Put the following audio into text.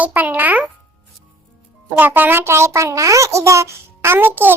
பண்ணலாம். இது அப்புறமா ட்ரை பண்ணலாம். இதை அமுக்கி.